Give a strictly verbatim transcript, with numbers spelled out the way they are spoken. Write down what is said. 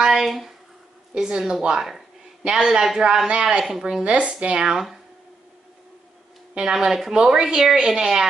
Line is in the water. Now that I've drawn that, I can bring this down, and I'm gonna come over here and add.